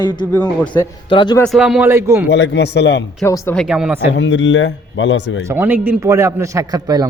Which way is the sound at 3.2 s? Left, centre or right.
Centre.